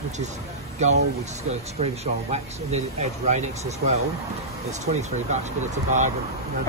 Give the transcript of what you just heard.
Which is gold, which has got extreme shine wax, and then it adds Rain-X as well. It's 23 bucks, but it's a bargain. You know,